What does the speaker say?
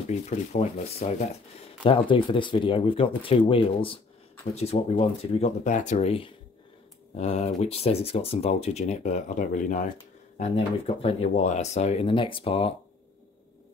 Be pretty pointless. So that'll do for this video. We've got the two wheels, which is what we wanted. We got the battery, which says it's got some voltage in it, but I don't really know. And then we've got plenty of wire. So in the next part,